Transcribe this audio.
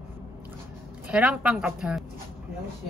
계란빵 같아.